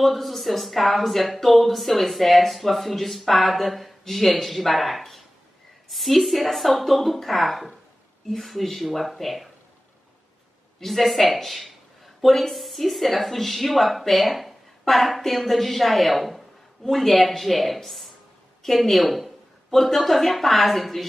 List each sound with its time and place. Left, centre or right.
0.0 s speech: centre
10.8 s a woman's voice: centre